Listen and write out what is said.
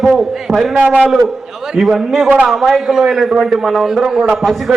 పరిణామాలు ఇవన్నీ కూడా అమాయకులైనటువంటి మనం అందరం కూడా.